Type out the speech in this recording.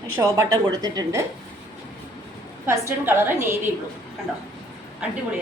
Show button കൊടുത്തിട്ടുണ്ട്. First colour navy blue കണ്ടോ, അടിപൊളി.